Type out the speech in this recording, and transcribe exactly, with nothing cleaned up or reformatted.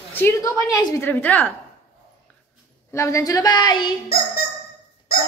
छिटो तँ पनि आइस भित्रभित्र। ल म जान्छु, ल बाई।